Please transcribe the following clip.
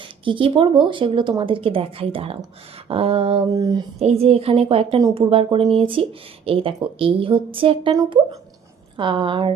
কী কী পরবো সেগুলো তোমাদেরকে দেখাই, দাঁড়াও। এই যে এখানে কয়েকটা নুপুর বার করে নিয়েছি। এই দেখো, এই হচ্ছে একটা নুপুর, আর।